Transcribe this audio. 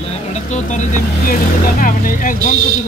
এটা তো তোর প্লেটে না, মানে একজন প্রতি।